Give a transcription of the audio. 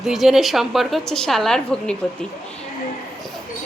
দুইজনের সম্পর্ক হচ্ছে শালার ভগ্নিপতি।